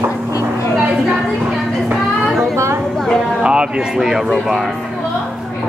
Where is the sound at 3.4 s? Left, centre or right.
Centre.